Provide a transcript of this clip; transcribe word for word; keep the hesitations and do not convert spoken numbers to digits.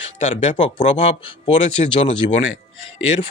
তার ব্যাপক প্রভাব পড়েছে জনজীবনে। এর।